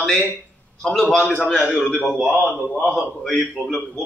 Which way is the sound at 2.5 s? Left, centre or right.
Left.